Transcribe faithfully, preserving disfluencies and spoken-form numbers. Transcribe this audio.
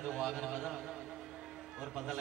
واگن پدا اور پدا۔